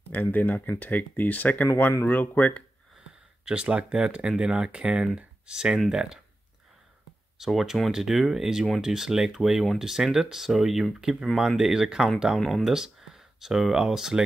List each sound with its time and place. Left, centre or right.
0.1 s speech: left
3.4 s speech: right
7.3 s speech: centre
11.0 s speech: right
12.4 s speech: centre
12.7 s speech: centre